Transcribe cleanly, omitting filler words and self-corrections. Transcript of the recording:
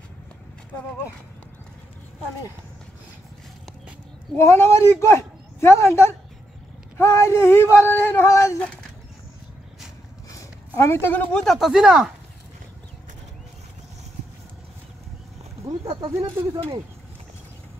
বাবা গো, আমি ওখানে আবার ই কয় সিলিন্ডার। হ্যাঁ রে, হি বারে রে হালা দিছে। আমি তো কোনো বুঝতে পারতাছি না, বুঝতে পারতাছি না তো কিছু আমি।